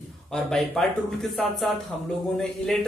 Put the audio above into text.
और by part rule के साथ साथ हम लोगों ने।